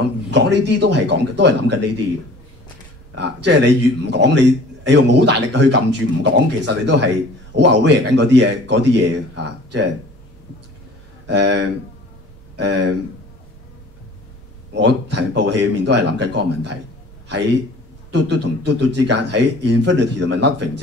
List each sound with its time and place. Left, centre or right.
0.3 s a man's voice: right
3.4 s a man's voice: right
11.2 s a man's voice: right
14.7 s a man's voice: right
18.1 s a man's voice: right